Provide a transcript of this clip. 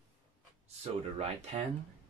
So the right hand.